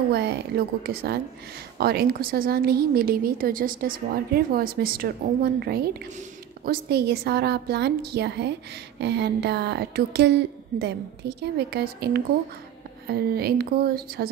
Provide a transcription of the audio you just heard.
हुआ है लोगों के साथ और इनको सज़ा नहीं मिली हुई। तो Justice Wargrave was Mister Owen, right? उसने ये सारा प्लान किया है and to kill them, ठीक है, because इनको सज़ा।